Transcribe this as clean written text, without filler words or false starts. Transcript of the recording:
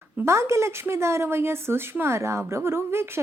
ಭಾಗ್ಯಲಕ್ಷ್ಮಿ ಧಾರಾವಾಹಿಯ ಸುಷ್ಮಾ ರಾವ್ ರವರು.